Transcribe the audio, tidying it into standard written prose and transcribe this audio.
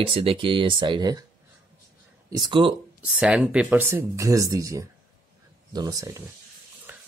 से देखिए ये साइड है, इसको सैंड पेपर से घिस दीजिए दोनों साइड में।